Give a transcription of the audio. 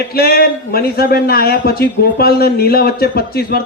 એટલે મનીષાબેન ના આયા પછી ગોપાલ ને નીલા વચ્ચે 25 વર્ષ.